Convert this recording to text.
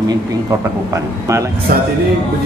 Memimpin Kota Kupang. Saat ini.